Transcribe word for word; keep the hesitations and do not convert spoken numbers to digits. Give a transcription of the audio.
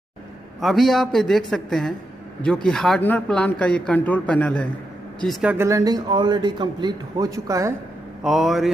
अभी आप ये देख सकते हैं जो कि हार्डनर प्लांट का ये कंट्रोल पैनल है, जिसका ग्लैंडिंग ऑलरेडी कंप्लीट हो चुका है और।